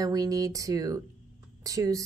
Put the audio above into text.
And we need to choose.